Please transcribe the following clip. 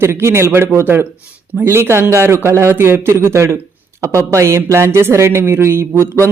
తిరిగి నిలబడిపోతాడు. మళ్ళీ కంగారు కళావతి వైపు తిరుగుతాడు. అప్పబ్బా, ఏం ప్లాన్ చేశారండి మీరు, ఈ భూత్.